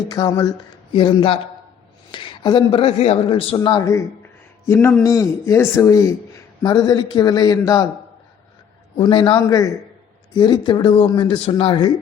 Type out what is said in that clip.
மறுதலிக்காமல் இருந்தார். அதன் பிறகு அவர்கள் சொன்னார்கள், இன்னும் நீ இயேசுவை மறுதலிக்கவில்லை என்றால் உன்னை நாங்கள் எரித்து விடுவோம் என்று சொன்னார்கள்.